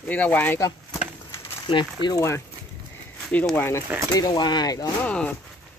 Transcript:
Đi ra ngoài con. Nè, đi ra ngoài. Đi ra ngoài nè, đi ra ngoài đó.